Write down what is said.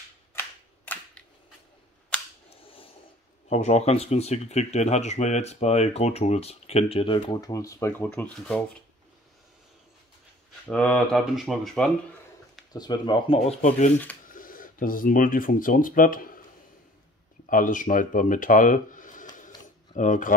Habe ich auch ganz günstig gekriegt. Den hatte ich mir jetzt bei GoTools. Kennt jeder GoTools, bei GoTools gekauft. Da bin ich mal gespannt. Das werden wir auch mal ausprobieren. Das ist ein Multifunktionsblatt. Alles schneidbar. Metall,